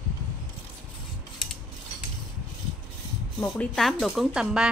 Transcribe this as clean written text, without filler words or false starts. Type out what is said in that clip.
1 ly 8 độ cứng tầm 3.